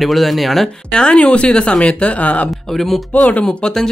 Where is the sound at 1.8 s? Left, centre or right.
Left.